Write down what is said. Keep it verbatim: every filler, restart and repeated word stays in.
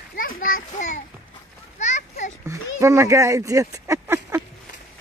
Помогает дед.